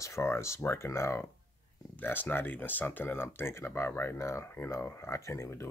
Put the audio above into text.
As far as working out, that's not even something that I'm thinking about right now. You know, I can't even do